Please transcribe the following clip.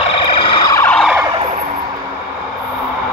(no speech)